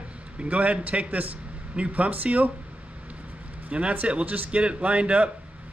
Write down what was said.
We can go ahead and take this new pump seal, and that's it. We'll just get it lined up.